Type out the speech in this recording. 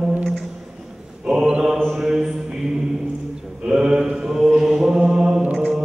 To nam wszystkim chleb połamać.